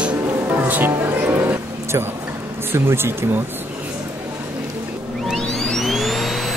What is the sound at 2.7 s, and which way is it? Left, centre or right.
Speech, right.